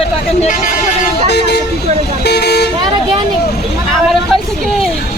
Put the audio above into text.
টাকা নিয়ে গেছে, কি করে জানে? আমার কইছে কি?